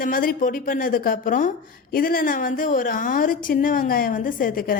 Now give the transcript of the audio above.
இந்த மாதிரி பொடி பண்ணதுக்கப்புறம் இதில் நான் வந்து ஒரு 6 சின்ன வெங்காயம் வந்து சேர்த்துக்கிறேன்.